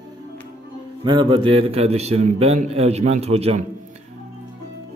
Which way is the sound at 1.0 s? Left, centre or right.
Centre.